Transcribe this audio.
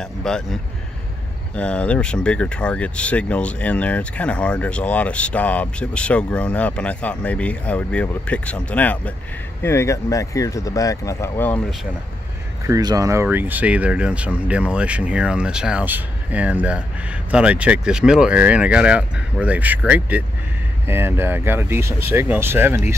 That button. There were some bigger target signals in there. It's kind of hard. There's a lot of stobs. It was so grown up, and I thought maybe I would be able to pick something out. But anyway, I gotten back here to the back, and I thought, well, I'm just going to cruise on over. You can see they're doing some demolition here on this house, and thought I'd check this middle area, and I got out where they've scraped it and got a decent signal, 70.